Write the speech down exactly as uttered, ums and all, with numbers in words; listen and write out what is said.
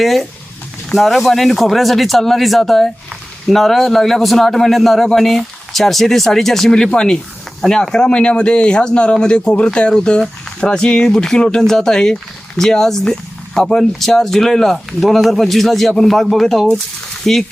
हे नारळ पाणी आणि खोबऱ्यासाठी चालणारी जात आहे. नारळ लागल्यापासून आठ महिन्यात नारळ पाणी, चारशे ते साडेचारशे मिली पाणी आणि अकरा महिन्यामध्ये ह्याच नारळामध्ये खोबरं तयार होतं. तर अशी ही बुटकी लोटण जात आहे, जी आज आपण चार जुलैला दोन हजार पंचवीसला जी आपण बाग बघत आहोत ही.